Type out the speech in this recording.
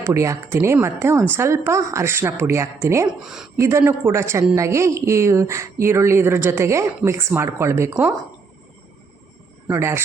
ಪುಡಿ ಹಾಕ್ತೀನಿ ಮತ್ತು ಒಂದು ಸ್ವಲ್ಪ ಅರಿಶಿನ ಪುಡಿ ಹಾಕ್ತೀನಿ. ಇದನ್ನು ಕೂಡ ಚೆನ್ನಾಗಿ ಈ ಈರುಳ್ಳಿ ಇದ್ರ ಜೊತೆಗೆ ಮಿಕ್ಸ್ ಮಾಡ್ಕೊಳ್ಬೇಕು. ನೋಡಿ.